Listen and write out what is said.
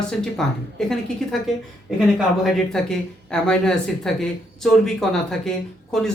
পানি। এখানে কি কি থাকে? এখানে কার্বোহাইড্রেট থাকে, অ্যামাইনো অ্যাসিড থাকে, চর্বি কণা থাকে, খনিজ।